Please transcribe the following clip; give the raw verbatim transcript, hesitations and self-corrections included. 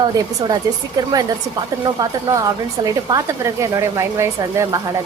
Episode ஆச்சு, சீக்கிரமா எந்திரிச்சு பார்த்துடணும் பார்த்துடணும் அப்படின்னு சொல்லிட்டு பார்த்த பிறகு என்னுடைய மைண்ட் வாய்ஸ் வந்து மகாநதி.